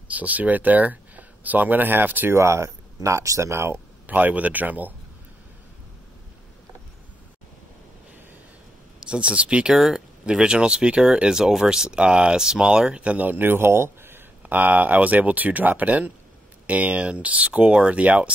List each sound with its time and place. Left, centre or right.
0.1 s speech: right
2.3 s speech: right
4.1 s speech: right
9.1 s speech: centre
9.8 s speech: centre; by 14.2 s right
14.4 s speech: right